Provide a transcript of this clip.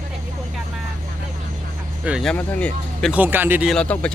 แต่มีโครงการมาได้ปีนี้ค่ะ เออย้ำมาทางนี้เป็นโครงการดีๆ เราต้องประ